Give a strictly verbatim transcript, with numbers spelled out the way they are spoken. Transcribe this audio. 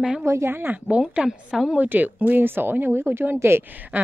Bán với giá là bốn trăm sáu mươi triệu nguyên sổ nha quý cô chú anh chị. À,